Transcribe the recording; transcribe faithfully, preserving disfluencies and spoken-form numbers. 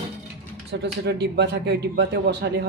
ছোট ছোট ডিব্বা থাকে, ওই ডিব্বাতেও বসালে হয়।